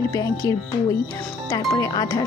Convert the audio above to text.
ব্যাংকের বই, তারপরে আধার।